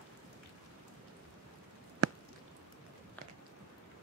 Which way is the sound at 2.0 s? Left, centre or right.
Right.